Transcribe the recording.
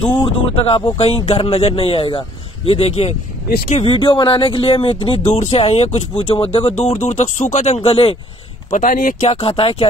दूर दूर तक आपको कहीं घर नजर नहीं आएगा। ये देखिए, इसकी वीडियो बनाने के लिए मैं इतनी दूर से आई है, कुछ पूछो मत। देखो दूर दूर तक सूखा जंगल है, पता नहीं ये क्या खाता है क्या।